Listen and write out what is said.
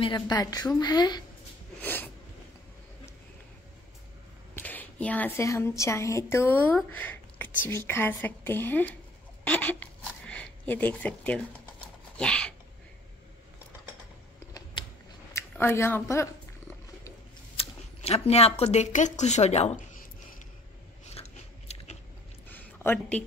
मेरा बेडरूम है। यहाँ से हम चाहें तो कुछ भी खा सकते हैं। ये देख सकते हो। और यहाँ पर अपने आप को देख के खुश हो जाओ। और।